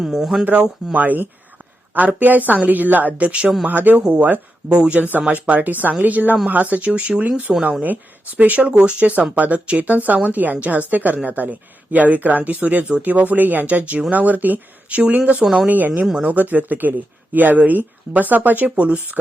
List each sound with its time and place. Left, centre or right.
0.0 s speech: centre
0.9 s a woman's voice: right